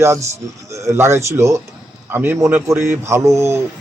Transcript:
পেঁয়াজ লাগাইছিল, আমি মনে করি ভালো।